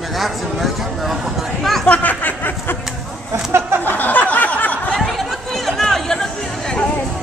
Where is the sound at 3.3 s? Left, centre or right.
Right.